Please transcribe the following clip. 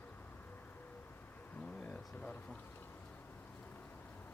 No voy a celular.